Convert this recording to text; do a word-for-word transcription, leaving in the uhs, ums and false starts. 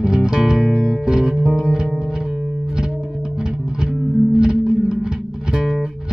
(no speech)